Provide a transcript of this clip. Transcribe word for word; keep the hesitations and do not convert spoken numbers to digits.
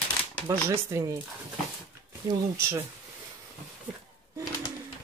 божественней и лучше.